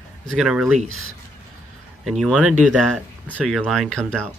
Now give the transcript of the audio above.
is going to release. And you want to do that so your line comes out.